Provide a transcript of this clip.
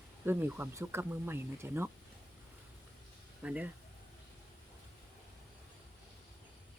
เพื่อมีความสุขกับมื้อใหม่นะจ๊ะเนาะ มาเด้อ